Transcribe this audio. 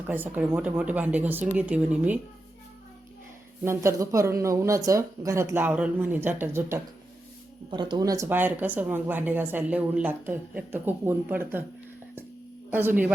सकाळी सकाळी मोठे मोठे भांडे घासून घेते म्हणे मी. नंतर दुपारून उन्हाचं घरातलं आवरल म्हणे झटक झुटक. परत उन्हाचं बाहेर कसं मग भांडे घासायला लय ऊन लागतं, एक तर खूप ऊन पडतं. अजूनही.